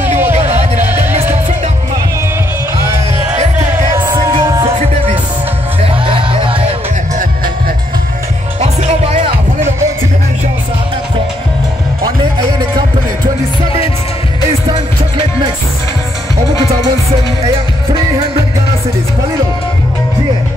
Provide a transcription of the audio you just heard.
Wɔ Ghana ha nyinaa, the Mr. Fed Up Man, aka Single Kofi Davis. Ɔsi ɔbaayɛ a Poleeno ɔntumi nhwɛ ɔsaa ɛnkɔ. Ɔne ɛyɛ ne company 27th Instant Chocolate Mix. Ɔmo kuta wɔn nsam ɛyɛ 300 Ghana cedis. Poleeno deɛ.